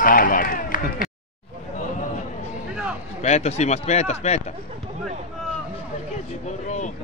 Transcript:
Fallo, arbitro. Aspetta, sì, ma aspetta, aspetta.